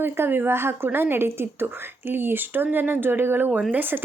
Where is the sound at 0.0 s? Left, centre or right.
Right.